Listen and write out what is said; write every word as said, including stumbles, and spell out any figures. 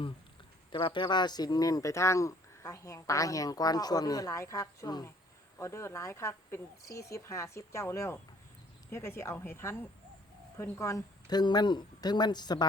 แต่ว่าแพรว่าสิเน้นไปทาง ปลาแห้ง ปลาแห้งก่อนช่วงนี้ ออเดอร์หลายคักช่วงนี้ออเดอร์หลายคักเป็นสี่สิบห้าสิบเจ้าแล้วเพี่ก็สิเอาให้ทันเพิ่นก่อน ถึงมันถึงมันสบาย